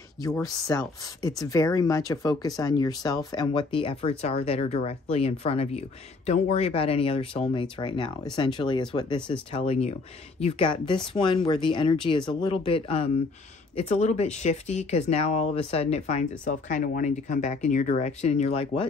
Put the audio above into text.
Yourself. It's very much a focus on yourself and what the efforts are that are directly in front of you. Don't worry about any other soulmates right now, essentially, is what this is telling you. You've got this one where the energy is a little bit, it's a little bit shifty because now all of a sudden it finds itself kind of wanting to come back in your direction and you're like, what?